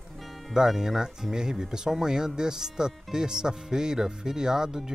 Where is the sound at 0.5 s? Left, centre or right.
Centre.